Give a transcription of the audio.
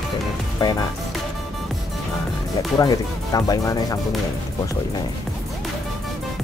Ini penak. Nah, lek kurang ya ditambahi maneh sampune, digosoki neh.